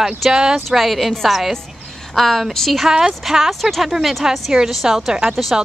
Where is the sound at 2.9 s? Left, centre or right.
Centre.